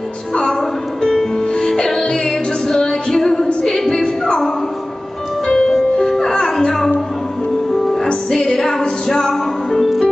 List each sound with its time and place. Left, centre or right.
1.8 s music: centre
5.5 s music: centre
7.7 s music: centre
9.8 s music: centre